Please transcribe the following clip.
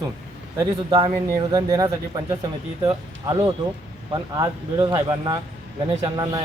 तरीसुद्धा आम्ही निवेदन देण्यासाठी पंचायत समिती इथं आलो होतो, पण आज बीडीओ साहेबांना, गणेश अण्णांना.